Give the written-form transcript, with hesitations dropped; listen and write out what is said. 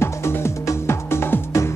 (no speech)